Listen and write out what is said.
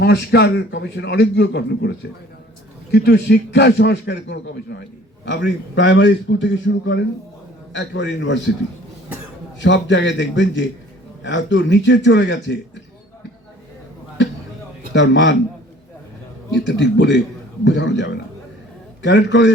সংস্কার কমিশন অনেকগুলো গঠন করেছে, কিন্তু শিক্ষা সংস্কারের কোনো কমিশন হয়নি। আপনি প্রাইমারি স্কুল থেকে শুরু করেন, একেবারে ইউনিভার্সিটি, সব জায়গায় দেখবেন যে এত নিচে চলে গেছে তার মান, এটা ঠিক বলে বোঝানো যাবে না। Cadet college.